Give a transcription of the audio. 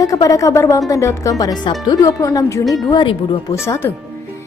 Kepada kabarbanten.com pada Sabtu 26 Juni 2021.